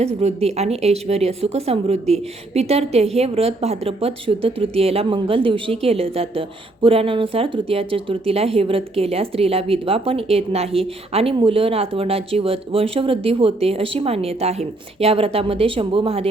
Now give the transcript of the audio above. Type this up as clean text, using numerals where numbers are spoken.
वृद्धी आणि ऐश्वर, सुखसमृद्धी. पितर्त्य हे व्रत भाद्रपद शुद्ध तृतीयेला मंगल दिवशी केलं जातं. पुराणानुसार तृतीया चतुर्थीला हे व्रत केल्यास स्त्रीला विधवा पण येत नाही आणि मुलं नातवंडांची वंशवृद्धी होते अशी मान्यता आहे. या व्रतामध्ये शंभू महादेव.